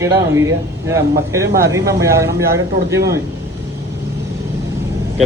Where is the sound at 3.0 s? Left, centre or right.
Right.